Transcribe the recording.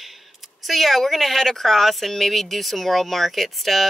So yeah, we're gonna head across and maybe do some world market stuff.